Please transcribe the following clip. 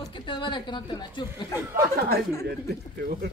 ¿Qué te duele que no te la chupe? Ay, mírate tú.